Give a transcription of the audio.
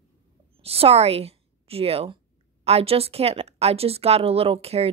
Sorry, Geo. I just got a little carried